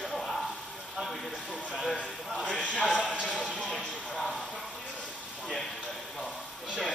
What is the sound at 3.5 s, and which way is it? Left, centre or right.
Music, centre.